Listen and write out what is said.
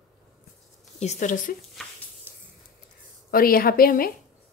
इस तरह से। और यहाँ पे हमें